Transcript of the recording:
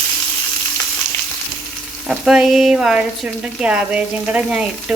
അപ്പോൾ ഈ വാഴച്ചുണ്ടും ക്യാബേജും കൂടെ ഞാൻ ഇട്ട്.